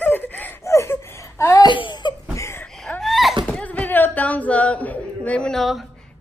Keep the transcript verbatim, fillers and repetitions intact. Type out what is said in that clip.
All right. This video a thumbs up. Let me know.